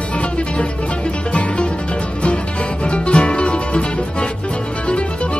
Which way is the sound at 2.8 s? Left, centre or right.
Left.